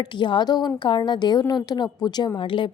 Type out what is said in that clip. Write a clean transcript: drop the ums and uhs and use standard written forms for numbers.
But ಯಾವುದೋ ಒಂದು ಕಾರಣ ದೇವ್ರನ್ನಂತೂ ನಾವು ಪೂಜೆ ಮಾಡಲೇಬೇಕು.